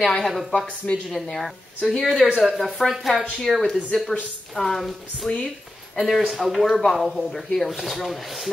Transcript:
Now I have a Buck Smidget in there. So here there's a front pouch here with a zipper sleeve, and there's a water bottle holder here, which is real nice.